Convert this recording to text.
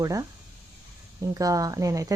కూడా. ఇంకా నేనైతే.